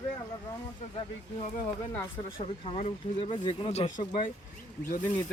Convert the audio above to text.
আল্লাহর রহমতে যা বিক্রি হবে হবে, না আসলে সবই খামারে উঠে যাবে। যে কোনো দর্শক ভাই যদি নিতে।